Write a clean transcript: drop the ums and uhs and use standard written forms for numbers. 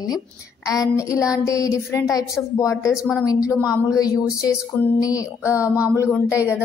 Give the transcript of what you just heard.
And ఇలాంటి different types of bottles మనం ఇంట్లో మామూలుగా యూజ్ చేసుకుని మామూలుగా ఉంటాయి కదా.